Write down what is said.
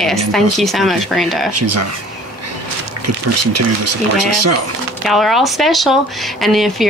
Yes, thank you so much, Brenda. She's a good person too that supports us. So y'all are all special, and if